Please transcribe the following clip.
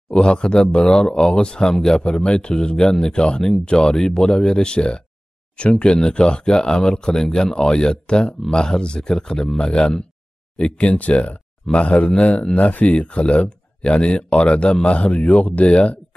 U haqida biror og'iz ham gapirmay tuzilgan nikohning joriy bo'laverishi. Chunki nikohga amr qilingan oyatda mahr zikr qilinmagan. Ikkinchi, mahrni nafiy qilib, ya'ni orada mahr yo'q deya.